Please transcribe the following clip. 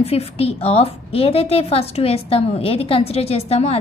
150 of ఏదైతే first వేస్తామో, ఏది consider చేస్తామో.